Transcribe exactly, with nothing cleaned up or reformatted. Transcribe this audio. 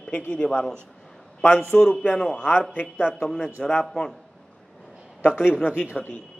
ફેંકી દેવાનો છે. પાંચસો રૂપિયાનો હાર ફેંકતા તમને જરા પણ તકલીફ નથી થતી.